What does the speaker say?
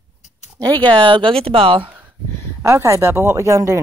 There you go. Go get the ball. Okay, Bubba, what we gonna do